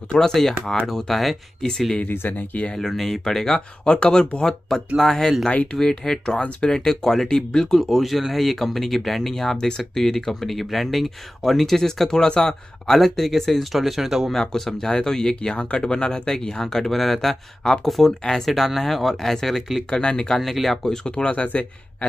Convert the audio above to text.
थोड़ा सा ये हार्ड होता है, इसीलिए रीज़न है कि ये हेलो नहीं पड़ेगा। और कवर बहुत पतला है, लाइट वेट है, ट्रांसपेरेंट है, क्वालिटी बिल्कुल ओरिजिनल है। ये कंपनी की ब्रांडिंग यहाँ आप देख सकते हो, ये कंपनी की ब्रांडिंग। और नीचे से इसका थोड़ा सा अलग तरीके से इंस्टॉलेशन होता है, वो मैं आपको समझा देता हूँ। ये एक यहाँ कट बना रहता है, एक यहाँ कट बना रहता है। आपको फ़ोन ऐसे डालना है और ऐसे करके क्लिक करना है। निकालने के लिए आपको इसको थोड़ा सा ऐसे